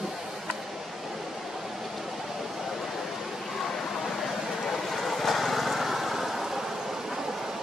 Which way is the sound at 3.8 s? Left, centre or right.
Centre.